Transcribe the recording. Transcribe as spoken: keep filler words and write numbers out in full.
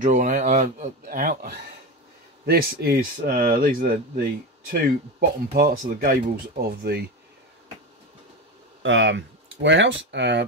Drawn out. Uh, out. This is uh, these are the, the two bottom parts of the gables of the um, warehouse. Uh,